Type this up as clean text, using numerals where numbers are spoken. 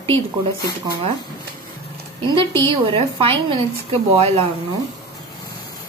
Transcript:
இது கூட சேர்த்துக்கோங்க. இந்த டீ ஒரு 5 மினிட்ஸ்க்கு பாயில் ஆகணும்.